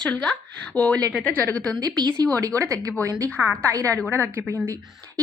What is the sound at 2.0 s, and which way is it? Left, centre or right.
Speech, right.